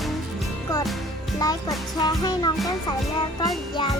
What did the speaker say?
กดไลค์กดแชร์ให้น้องแก้มใสแล้วก็อย่า